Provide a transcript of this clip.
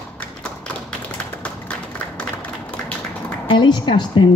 Eliška.